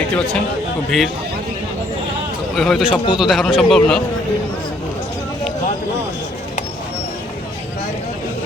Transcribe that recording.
দেখতে পাচ্ছেন খুব ভিড়, ওই হয়তো সব কবুতর দেখানো সম্ভব না।